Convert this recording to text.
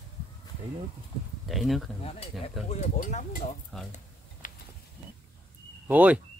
Chảy nước. Chảy nước. Bộ nóng rồi. Ừ. Thôi.